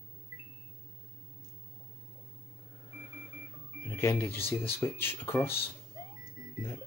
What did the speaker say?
And again, did you see the switch across? No.